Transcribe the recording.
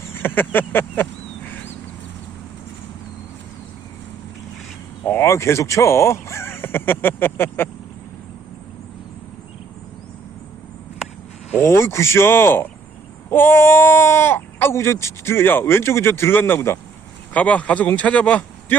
아, 계속 쳐. 오이, good shot. 오, 아이고, 야, 왼쪽에 저 들어갔나 보다. 가봐, 가서 공 찾아봐. 뛰어.